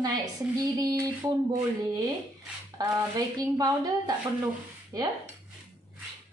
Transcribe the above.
Naik sendiri pun boleh. Baking powder tak perlu ya.